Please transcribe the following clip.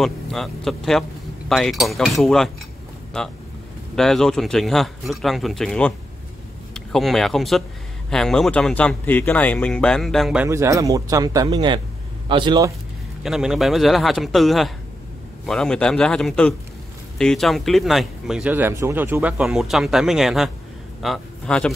Đó, chất thép, tay còn cao su đây. Đó, rezo chuẩn chỉnh ha, nước răng chuẩn chỉnh luôn, không mẻ không sứt, hàng mới 100%. Thì cái này mình đang bán với giá là 180.000. À, xin lỗi, cái này mình đang bán với giá là 240 ha, bỏ ra 18 giá 240. Thì trong clip này mình sẽ giảm xuống cho chú bác còn 180.000 ha. Đó, 200.